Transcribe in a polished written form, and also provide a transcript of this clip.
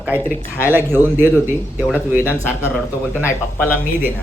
काहीतरी खायला घेऊन देत होती, तेवढ्यात वेदांत सारखा रडतो, बोलतो नाही पप्पाला मी देणार.